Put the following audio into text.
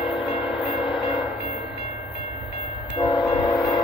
(no speech)